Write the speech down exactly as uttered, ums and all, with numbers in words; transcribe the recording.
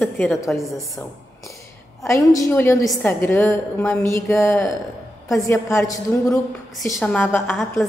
Ter atualização. Aí um dia, olhando o Instagram, uma amiga fazia parte de um grupo que se chamava Atlas.